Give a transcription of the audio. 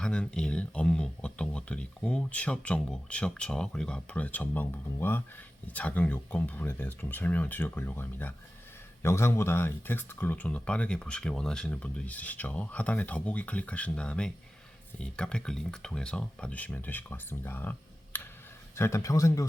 하는 일, 업무 어떤 것들이 있고 취업 정보, 취업처, 그리고 앞으로의 전망 부분과 이 자격 요건 부분에 대해서 좀 설명을 드려보려고 합니다. 영상보다 이 텍스트 글로 좀 더 빠르게 보시길 원하시는 분들 있으시죠? 하단에 더보기 클릭하신 다음에 이 카페 글 링크 통해서 봐주시면 되실 것 같습니다. 자, 일단 평생교육.